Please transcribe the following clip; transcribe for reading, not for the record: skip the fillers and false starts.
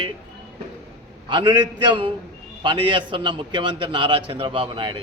అనునిత్యం పనిచేస్తున్న ముఖ్యమంత్రి నారా చంద్రబాబు నాయుడు.